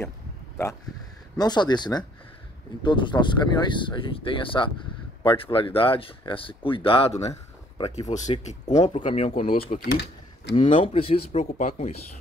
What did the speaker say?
Tá? Não só desse, né? Em todos os nossos caminhões a gente tem essa particularidade, esse cuidado, né? Para que você que compra o caminhão conosco aqui não precise se preocupar com isso.